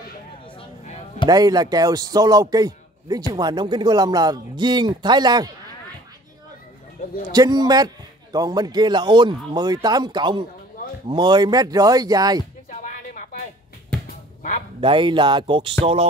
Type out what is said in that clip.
Đây là kèo solo kỳ. Đứng trước màn ống kính của Lâm là Viên Thái Lan 9 m, còn bên kia là Un 18 cộng 10 m rưỡi dài. Đây là cuộc solo.